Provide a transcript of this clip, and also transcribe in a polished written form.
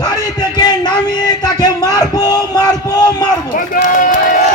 গাড়ি থেকে নামিয়ে তাকে মারবো, মারবো, মারবো।